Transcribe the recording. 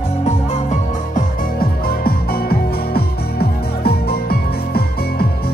(no speech)